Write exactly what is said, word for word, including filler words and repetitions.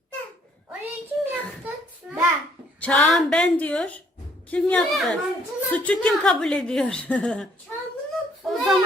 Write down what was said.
Orayı kim yaptı? Ben. Çağan ben diyor. Kim yaptı? Suçu kim kabul ediyor? Çağan'ın O zaman.